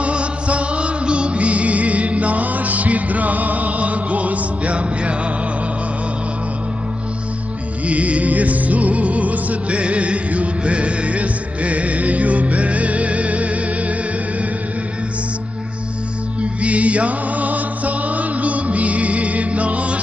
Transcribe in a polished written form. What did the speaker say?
Viața, lumina și dragostea mea. Iisus, te iubesc, te iubesc. Viața, lumina.